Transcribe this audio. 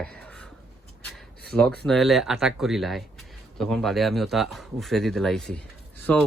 স্লগস নইলে আটাক করিলাই, তখন বাদে আমি ওটা উফরে দি দিলাইছি। সো।